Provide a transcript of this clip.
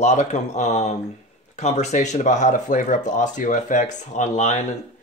A lot of conversation about how to flavor up the OsteoFX online.